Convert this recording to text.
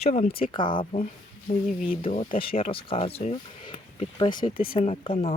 Якщо вам цікаво мої відео, те, що я розказую, підписуйтеся на канал.